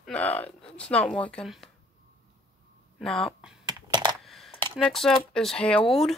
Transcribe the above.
No, it's not working. No. Next up is Harold.